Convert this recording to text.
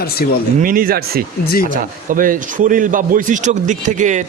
Jersey বলে। Mini jersey. জি। আচ্ছা, তবে শরীর বা বৈশিষ্ট্যর দিক থেকে।